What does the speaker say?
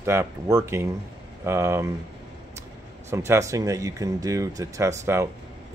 Stopped working. Some testing that you can do to test out